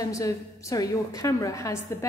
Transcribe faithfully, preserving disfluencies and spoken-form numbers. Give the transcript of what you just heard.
Terms of, sorry, your camera has the